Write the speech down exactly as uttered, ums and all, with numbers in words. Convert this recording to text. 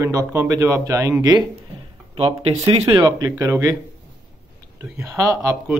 Dot com पे जब आप जाएंगे तो आप टेस्ट सीरीज पे जब आप क्लिक करोगे तो यहाँ आपको।